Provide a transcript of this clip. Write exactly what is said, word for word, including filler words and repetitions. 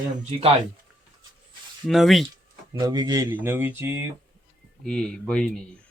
आमची काळी. नवी. नवी गेली, नवीची ही बहीण आहे.